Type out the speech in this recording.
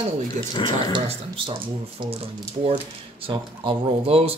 Finally get some attack rest and start moving forward on your board. So I'll roll those.